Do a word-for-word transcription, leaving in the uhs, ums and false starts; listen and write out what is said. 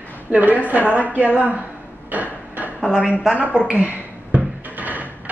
Le voy a cerrar aquí a la, a la ventana porque